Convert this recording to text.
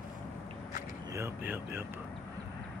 Yep.